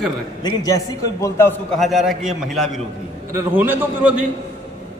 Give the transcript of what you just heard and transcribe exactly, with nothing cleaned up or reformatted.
कर रहे हैं। लेकिन जैसे ही कोई बोलता है उसको कहा जा रहा है कि ये महिला विरोधी है। अरे होने दो विरोधी।